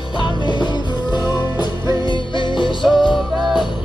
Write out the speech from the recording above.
I need room to think this over.